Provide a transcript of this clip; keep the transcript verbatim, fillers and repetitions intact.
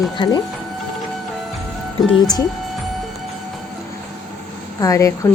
এখানে দিয়েছি। আর এখন।